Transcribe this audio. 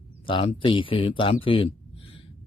3-4 คืน 3 คืน